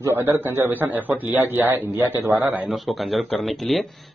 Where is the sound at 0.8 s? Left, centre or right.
Right.